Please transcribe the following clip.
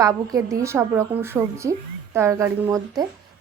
বাবুকে দিই সব রকম সবজি তরকারির মধ্যে।